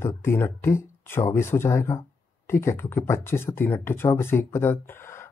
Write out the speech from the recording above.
तो 3 अट्ठे 24 हो जाएगा, ठीक है, क्योंकि 25 से 3 अट्ठे 24, 1 बचा।